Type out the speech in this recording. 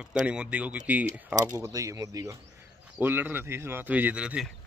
लगता नहीं मोदी को, क्योंकि आपको पता ही है मोदी का, वो लड़ रहे थे इस बात पे जीत रहे थे।